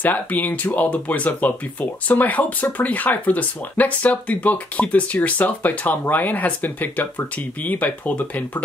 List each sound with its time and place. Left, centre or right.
0.0 s speech: left